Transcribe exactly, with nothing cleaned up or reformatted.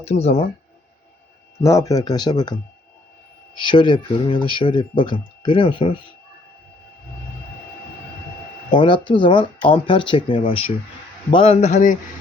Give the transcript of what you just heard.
Yaptığım zaman ne yapıyor arkadaşlar? Bakın. Şöyle yapıyorum ya da şöyle yap- bakın. Görüyor musunuz? Oynattığım zaman amper çekmeye başlıyor. Bazen de hani.